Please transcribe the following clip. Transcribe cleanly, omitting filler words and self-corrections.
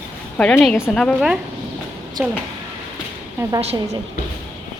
হয়রান হয়ে গেছে না বাবা? চলো আমি বাসায় যাই।